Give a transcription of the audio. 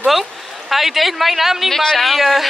Boom. Hij deed mijn naam niet, maar die...